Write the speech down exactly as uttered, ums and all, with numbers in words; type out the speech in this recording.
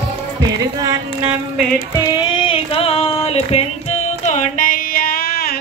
పెరుగు అన్నం పెట్టి గోలు పెంచుకోండయ్యా.